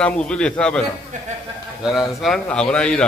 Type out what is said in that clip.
Move later, brother. You understand? I wanna eat that.